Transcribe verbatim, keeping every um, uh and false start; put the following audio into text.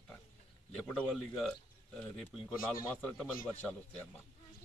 లేకుంటే వాళ్ళు ఇక రేపు ఇంకో నాలుగు మాసాలు అయితే మళ్ళీ వర్షాలు వస్తాయమ్మా.